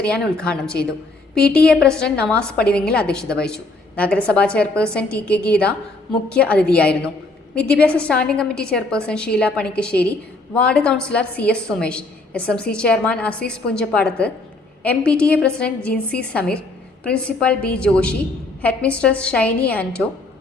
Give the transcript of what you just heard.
Cherian ഉദ്ഘാടനം ചെയ്തു. PTA president Nawaz Padivengil അധ്യക്ഷത വഹിച്ചു. നഗരസഭാ chairperson TK Geetha മുഖ്യ അതിഥിയായിരുന്നു. വിദ്യാഭ്യാസ standing committee chairperson Sheela Panikkassery, ward councillor CS Sumesh, SMC chairman Azeez Punchappadath, MPTA president Jincy Sameer, principal B Joshi, headmistress Shiny Anto.